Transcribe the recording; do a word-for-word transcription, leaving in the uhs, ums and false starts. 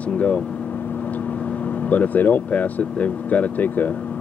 And go. But if they don't pass it, they've got to take a